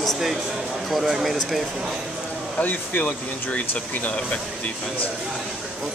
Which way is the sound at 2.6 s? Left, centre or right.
Left.